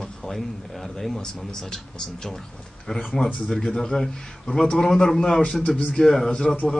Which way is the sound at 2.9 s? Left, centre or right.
Left.